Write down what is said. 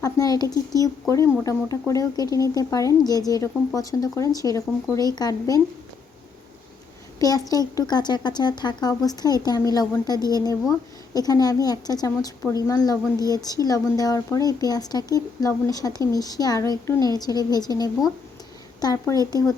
আপনারা এটাকে কিউব করে মোটা মোটা করেও কেটে নিতে পারেন, যে যেরকম পছন্দ করেন সেরকম করেই কাটবেন। পেঁয়াজটা একটু কাঁচা কাঁচা থাকা অবস্থায় এতে আমি লবণটা দিয়ে নেব। এখানে আমি 1 চা চামচ পরিমাণ লবণ দিয়েছি। লবণ দেওয়ার পরে এই পেঁয়াজটাকে লবণের সাথে মিশিয়ে আরও একটু নেড়েচেড়ে ভেজে নেব। তারপর এতে